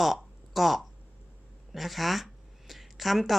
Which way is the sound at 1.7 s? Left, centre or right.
Centre.